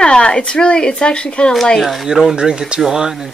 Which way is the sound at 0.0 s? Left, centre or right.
Left.